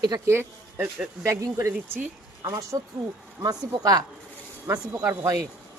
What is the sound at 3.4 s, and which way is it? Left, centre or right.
A man's voice, right.